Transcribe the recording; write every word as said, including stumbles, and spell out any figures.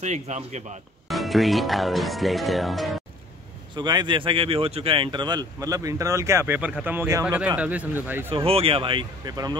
Exam के बाद। Three hours later. So guys जैसा कि अभी हो चुका है इंटरवल, मतलब इंटरवल क्या, पेपर खत्म हो गया हम लोग का, इंटरवल समझो भाई। सो हो गया भाई पेपर हम लोग।